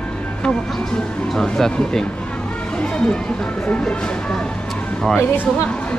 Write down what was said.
Không ạ. Is that thing? Alright. Để đây xuống ạ.